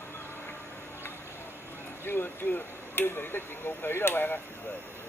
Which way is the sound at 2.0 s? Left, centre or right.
Left.